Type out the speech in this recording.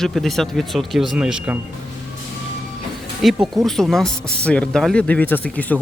50% знижка. І по курсу у нас сир. Далі, дивіться, скільки сьогодні.